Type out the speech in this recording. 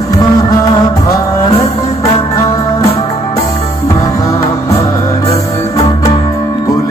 महाभारत कथा, महाभारत।